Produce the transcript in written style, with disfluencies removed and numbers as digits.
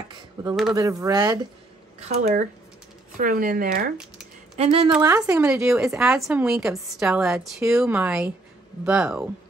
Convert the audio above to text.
With a little bit of red color thrown in there. And then the last thing I'm going to do is add some Wink of Stella to my bow.